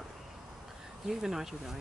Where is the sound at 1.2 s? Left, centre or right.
Centre.